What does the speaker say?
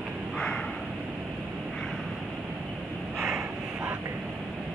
Fuck.